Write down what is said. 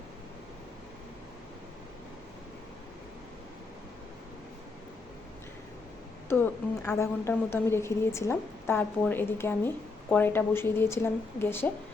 তো আধা ঘন্টার মতো আমি রেখে দিয়েছিলাম। তারপর এদিকে আমি কড়াইটা বসিয়ে দিয়েছিলাম গ্যাসে।